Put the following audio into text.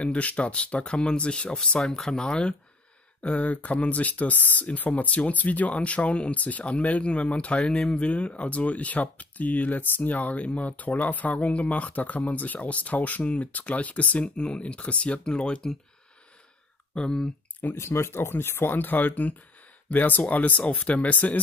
Statt. Da kann man sich auf seinem Kanal kann man sich das Informationsvideo anschauen und sich anmelden, wenn man teilnehmen will. Also ich habe die letzten Jahre immer tolle Erfahrungen gemacht. Da kann man sich austauschen mit Gleichgesinnten und interessierten Leuten. Und ich möchte auch nicht vorenthalten, wer so alles auf der Messe ist.